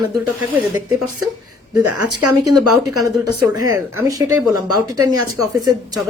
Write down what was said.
দুলটা থাকবে, যে দেখতেই পাচ্ছেন। আজকে আমি কিন্তু বাউটি কানের দুলটা সোল্ড, হ্যাঁ আমি সেটাই বললাম, বাউটিটা নিয়ে আজকে অফিসে ঝগড়া।